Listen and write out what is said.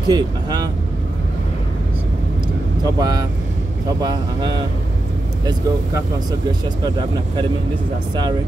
Okay, Toba, Toba, Let's go. Car Gracious Driving Academy. This is Asare.